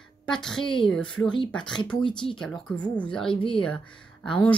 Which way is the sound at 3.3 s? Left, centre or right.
Left.